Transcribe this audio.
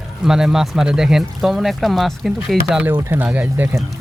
মানে মাছ মারে। দেখেন তেমন একটা মাছ কিন্তু এই জালে ওঠে না গাইস, দেখেন।